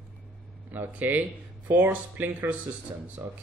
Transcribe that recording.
Okay, for sprinkler systems.